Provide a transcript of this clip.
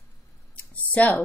So